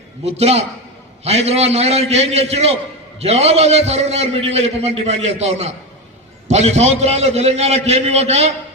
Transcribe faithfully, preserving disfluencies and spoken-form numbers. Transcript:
ముద్ర. హైదరాబాద్ నగరానికి ఏం చేసిరో జవాబు అదే సరూర్ నగర్ మీటింగ్ లో చెప్పమని డిమాండ్ చేస్తా ఉన్నా. పది సంవత్సరాలు తెలంగాణకి ఏమి ఇవ్వక.